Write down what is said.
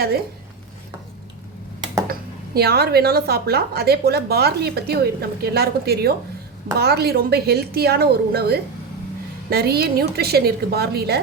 அது யார் வேணாலும் சாப்பிட்லாம். அதே போல் பார்லியை பற்றி நமக்கு எல்லாருக்கும் தெரியும். பார்லி ரொம்ப ஹெல்த்தியான ஒரு உணவு. நிறைய நியூட்ரிஷன் இருக்குது பார்லியில்.